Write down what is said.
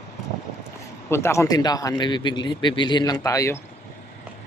Punta akong tindahan, may bibilhin lang tayo.